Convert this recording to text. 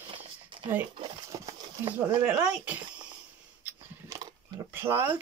Okay, here's what they look like. Got a plug.